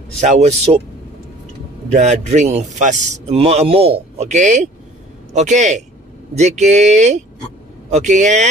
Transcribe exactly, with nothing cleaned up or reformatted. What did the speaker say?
Soursop the drink fast more, more. Okay? Okay. J K. Okay, eh?